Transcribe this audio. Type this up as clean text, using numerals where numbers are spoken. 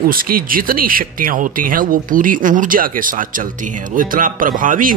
उसकी जितनी शक्तियां होती हैं वो पूरी ऊर्जा के साथ चलती हैं, वो इतना प्रभावी।